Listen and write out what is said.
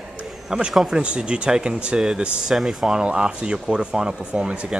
How much confidence did you take into the semi-final after your quarter-final performance against